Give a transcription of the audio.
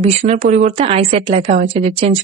ভিশনের পরিবর্তে আইসাইট লেখা হয়েছে, যে চেঞ্জ।